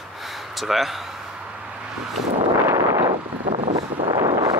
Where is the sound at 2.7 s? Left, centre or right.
Right.